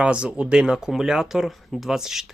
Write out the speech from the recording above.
Зразу один акумулятор 24.